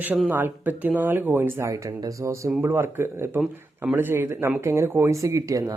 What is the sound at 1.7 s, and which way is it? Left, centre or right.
A man's voice, right.